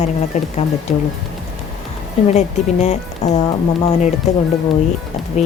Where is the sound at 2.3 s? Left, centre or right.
Left.